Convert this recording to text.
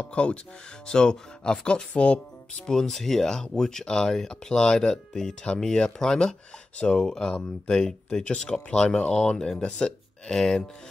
Coat. So I've got four spoons here, which I applied the Tamiya primer. So they just got primer on and that's it. And